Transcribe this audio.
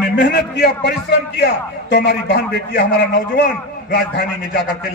मेहनत किया, परिश्रम किया, तो हमारी बहन बेटियां, हमारा नौजवान राजधानी में जाकर के।